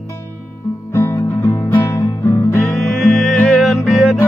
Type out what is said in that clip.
Biên biên.